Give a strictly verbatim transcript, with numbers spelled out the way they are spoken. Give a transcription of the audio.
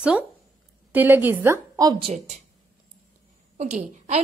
So Tilak is the object. Okay, I.